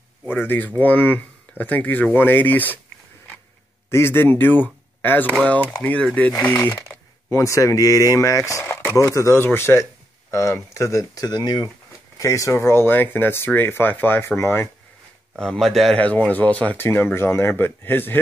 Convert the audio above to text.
What are these? I think these are 180s. These didn't do as well. Neither did the 178 AMAX. Both of those were set to the new case overall length, and that's 3855 for mine. My dad has one as well, so I have two numbers on there, but his